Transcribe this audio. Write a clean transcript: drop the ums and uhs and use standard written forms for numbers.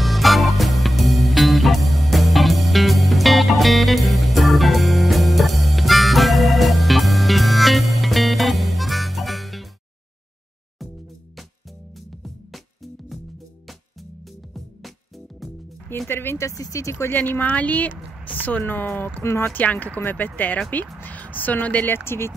Gli interventi assistiti con gli animali sono noti anche come pet therapy, sono delle attività.